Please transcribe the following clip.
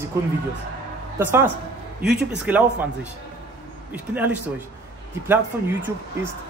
Sekunden Videos. Das war's. YouTube ist gelaufen an sich. Ich bin ehrlich zu euch. Die Plattform YouTube ist